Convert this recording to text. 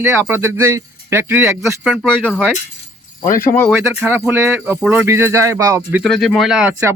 আপনাদের যে ফ্যাক্টরির অ্যাডজাস্টমেন্ট প্রয়োজন হয়, অনেক সময় ওয়েদার খারাপ হলে ফ্লোর ভিজে যায় বা ভিতরে যে ময়লা আছে।